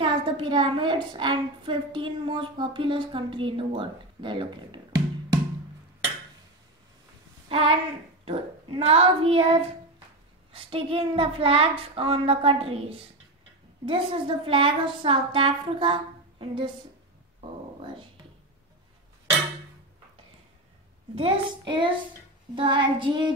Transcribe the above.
Has the pyramids and 15 most populous country in the world. They're located. And now we are sticking the flags on the countries. This is the flag of South Africa, and this over here. This is the Algeria.